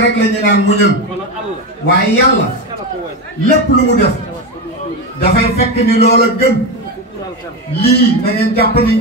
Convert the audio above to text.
Rek la ñu naan muñal, waaye Yàlla lépp lu mu def dafay fekk ni loola gën. Lii na ngeen jàpp ni.